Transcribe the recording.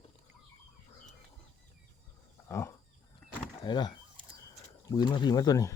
เอา ไปละ บืนมาพี่มาตัวนี้